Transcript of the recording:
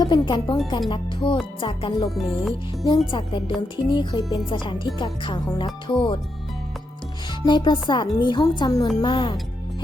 อเป็นการป้องกันนักโทษจากการหลบหนี เนื่องจากแต่เดิมที่นี่เคยเป็นสถานที่กักขังของนักโทษ ในปราสาทมีห้องจำนวนมาก